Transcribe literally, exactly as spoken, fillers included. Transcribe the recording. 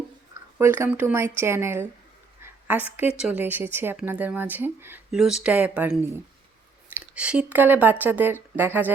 Welcome to my channel. আজকে চলে এসেছি আপনাদের মাঝে লুজ ডায়াপার নিয়ে। শীতকালে বাচ্চাদের দেখা যায়।